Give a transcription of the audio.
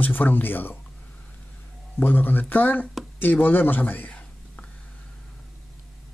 Si fuera un diodo. Vuelvo a conectar y volvemos a medir.